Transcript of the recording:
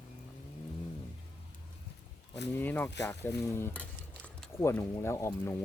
วันนี้นอกจากจะมี ขั้วหนูแล้วอ่อมหนู